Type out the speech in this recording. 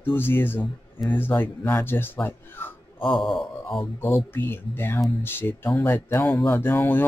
Enthusiasm, and it's like not just like, oh, all glopy and down and shit. Don't.